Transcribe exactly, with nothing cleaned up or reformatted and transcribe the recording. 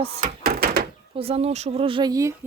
Позаношу врожаї.